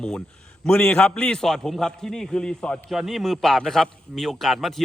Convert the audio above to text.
มูล มื้อนี้ครับรีสอร์ทผมครับที่นี่คือรีสอร์ทจอห์นนี่มือปราบนะครับมีโอกาสมาเที่ยว